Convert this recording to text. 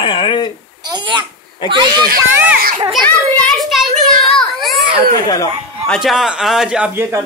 अच्छा चलो, अच्छा आज अब ये कर।